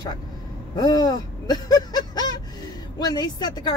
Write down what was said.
Truck. Oh. When they set the